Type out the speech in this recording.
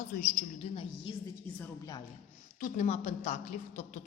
Що людина їздить і заробляє. Тут нема пентаклів, тобто.